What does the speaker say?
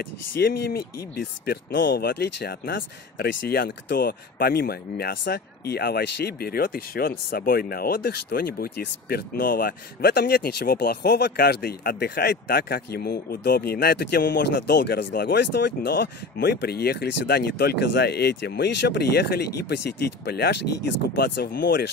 Семьями и без спиртного, в отличие от нас, россиян, кто помимо мяса и овощей берет еще с собой на отдых что-нибудь из спиртного. В этом нет ничего плохого, каждый отдыхает так, как ему удобнее. На эту тему можно долго разглагольствовать, но мы приехали сюда не только за этим. Мы еще приехали и посетить пляж, и искупаться в море.